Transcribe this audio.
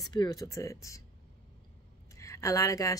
Spiritual touch. A lot of guys